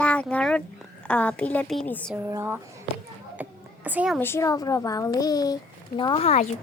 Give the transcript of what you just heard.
ငါတို့အာပြီးလဲပြီးပြီဆိုတော့အစိမ်းအောင်မရှိတော့တော့ပါဘူးလေနော်ဟာ။